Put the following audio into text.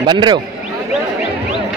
बन रहे हो?